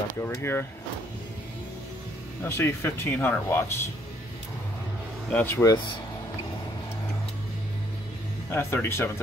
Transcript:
Back over here, you'll see 1500 watts. That's with 37,